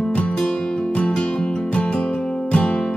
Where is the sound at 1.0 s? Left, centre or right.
Left.